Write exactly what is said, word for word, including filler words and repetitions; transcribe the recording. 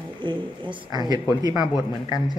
A S อ่าเหตุผลที่มาบวชเหมือนกันใช่